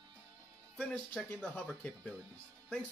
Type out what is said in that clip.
Finish checking the hover capabilities. Thanks.